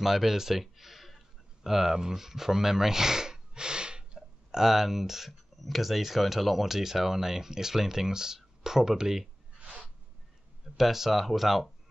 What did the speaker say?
My ability from memory, and because they go into a lot more detail and they explain things probably better without.